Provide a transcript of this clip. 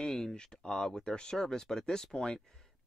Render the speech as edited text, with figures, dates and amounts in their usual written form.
Changed with their service, but at this point,